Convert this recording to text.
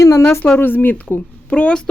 І нанесла розмітку. Просто.